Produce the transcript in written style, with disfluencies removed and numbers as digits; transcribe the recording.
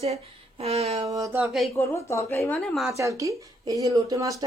তরকারি করব, তরকারি মানে মাছ আর কি। এই যে লোটে মাছটা।